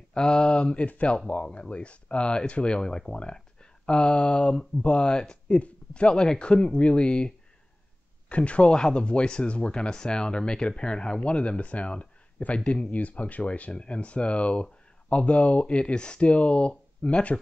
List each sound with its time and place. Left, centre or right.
0.1 s speech: centre